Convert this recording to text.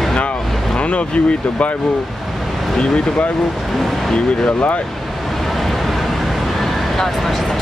Now, I don't know if you read the Bible. Do you read the Bible? Do you read it a lot? Not as much as I